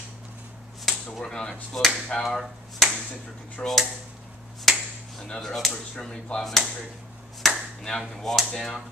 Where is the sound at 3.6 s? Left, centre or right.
Left.